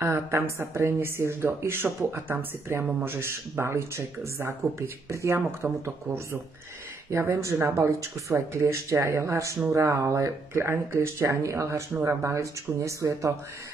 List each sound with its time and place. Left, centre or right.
0.0 s speech: right
7.1 s speech: right